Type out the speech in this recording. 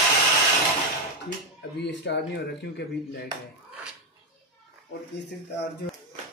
ठीक, अभी ये स्टार्ट नहीं हो रहा क्योंकि अभी लाइट है। और तीसरी तार जो।